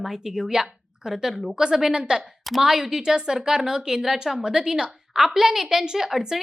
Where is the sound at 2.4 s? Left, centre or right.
Centre.